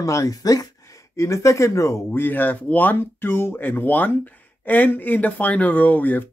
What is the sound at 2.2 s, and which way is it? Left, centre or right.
Speech, left.